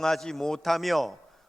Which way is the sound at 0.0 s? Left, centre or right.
Centre.